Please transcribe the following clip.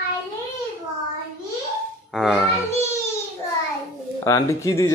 ହଁ। ଆଣ୍ଟି କି।